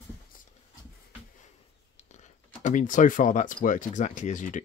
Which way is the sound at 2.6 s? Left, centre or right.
Left.